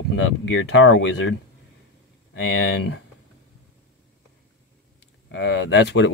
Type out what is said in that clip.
Open up Guitar Wizard, and that's what it